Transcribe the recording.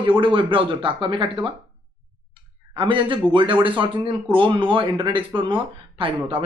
ଇଏ ଗୋଟେ web browser, ତାକୁ ଆମେ କାଟିଦେବା। ଆମେ ଜାଣିଛେ ଗୁଗଲଟା ଗୋଟେ search engine, chrome ନୁହଁ, ଇଣ୍ଟରନେଟ୍ ଏକ୍ସପ୍ଲୋର ନୁହଁ, ଫାଇନ୍ ନୁହଁ। ତ ଆମେ।